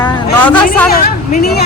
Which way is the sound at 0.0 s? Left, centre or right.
Centre.